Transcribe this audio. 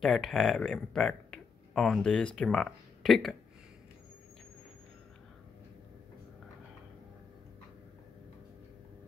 That have impact on this demand. ठीक है।